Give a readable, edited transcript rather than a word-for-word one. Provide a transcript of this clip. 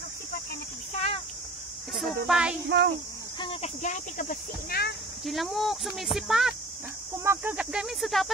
Sipat ka na pigsa. Supay. Hanga kasjati ka basina. Di lamok, sumisipat. Kumakagat gamin so dapat.